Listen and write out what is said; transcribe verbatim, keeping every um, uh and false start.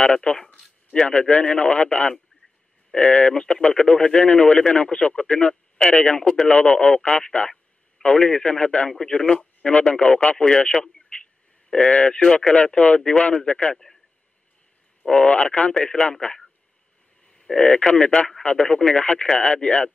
Ballaarato ayaan rajaynayna, oo hadda aan mustaqbalka dhow rajaynayno weliba inaan kusoo kordhino ereygan ku bilowdo awqaafta ah, hawlihiisan hadda aan ku jirno in waddanka awqaaf uu yeesho. Sidoo kaleeto diiwaanu zakaat oo arkaanta islaamka ka mid ah, hadda rukniga xajka aad iyo aad.